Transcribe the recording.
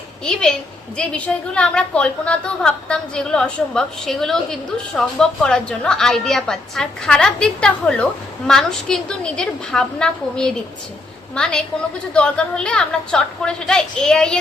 Even যে বিষয়গুলো আমরা কল্পনাতেও ভাবতাম যেগুলো অসম্ভব, সেগুলোও কিন্তু সম্ভব করার জন্য আইডিয়া পাচ্ছি। আর খারাপ দিকটা হলো মানুষ কিন্তু নিজের ভাবনা কমিয়ে দিচ্ছে। মানে কোনো কিছু দরকার হলে আমরা চট করে সেটা এআই।